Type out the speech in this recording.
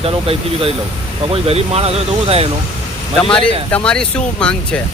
ચલો, કંઈથી બી કરી લઉં, પણ કોઈ ગરીબ માણસ હોય તો શું થાય એનો? મરી જાય ને. તમારી શું માંગ છે?